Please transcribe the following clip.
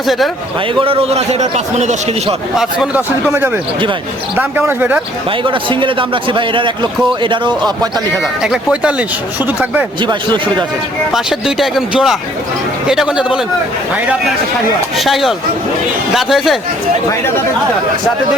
আছে এটার? ভাই, এগোটার ওজন আছে এটার 5 মনে 10 কেজি শর্ট। 5 মনে 10 কেজি কমে যাবে। জি ভাই। দাম কেমন আসবে এটার? ভাই, এগোটা সিঙ্গেলের দাম রাখছি ভাই এটার 1 লক্ষ, এটারও 45,000। 1,45,000। সুযোগ থাকবে? জি ভাই, সুযোগ সুবিধা আছে। পাশের দুইটা একদম জোড়া, এটা কোন জাত বলেন? ভাই, এটা আপনার একটা শাহিওয়াল। শাহিওয়াল। দাঁত হয়েছে? ভাই, এটা দাঁতের দুটা। দাঁতে।